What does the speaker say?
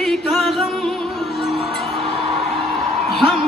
का गम हम।